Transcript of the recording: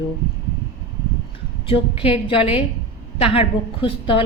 চক্ষের জলে তাহার বক্ষস্থল।